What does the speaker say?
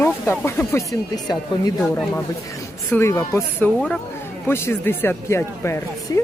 Жовта по 70 помідора, мабуть. Слива по 40, по 65 перці.